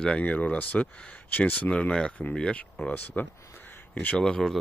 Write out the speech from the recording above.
Yer orası. Çin sınırına yakın bir yer orası da. İnşallah orada.